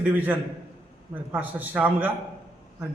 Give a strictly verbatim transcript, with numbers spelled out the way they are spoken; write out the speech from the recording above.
Division మరి pastor శ్యామ్గా. మరి.